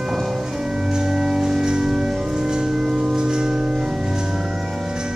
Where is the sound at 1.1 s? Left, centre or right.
Right.